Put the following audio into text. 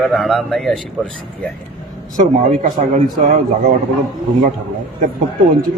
राहणार नाही अशी परिस्थिती आहे. सर, महाविकास आघाडीचा जागा वाटपाचा भोंगा ठरला, त्यात फक्त वंचित.